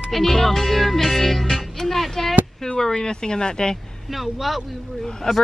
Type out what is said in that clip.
And you know what we were missing in that day? Who were we missing in that day? No, what we were missing. A